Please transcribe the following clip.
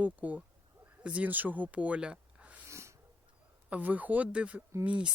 З іншого поля виходив місяць.